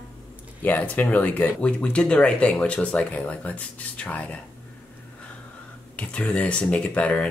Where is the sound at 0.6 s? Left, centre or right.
Left.